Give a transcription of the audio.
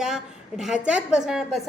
ढाच्यात.